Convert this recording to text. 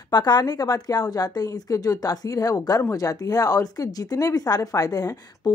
पकाने के बाद क्या हो जाते हैं, इसके जो तासीर है वो गर्म हो जाती है और इसके जितने भी सारे फ़ायदे हैं।